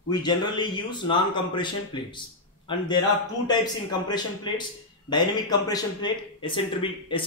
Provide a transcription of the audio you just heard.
We generally use non-compression plates, and there are two types in compression plates: dynamic compression plate, eccentric